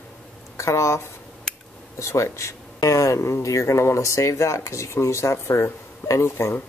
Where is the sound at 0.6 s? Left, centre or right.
Left.